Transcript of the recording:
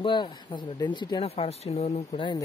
ரொம்ப என்ன சொல்ல டென்சிட்டியான ஃபாரஸ்ட் இன்னொன்று கூட இந்த.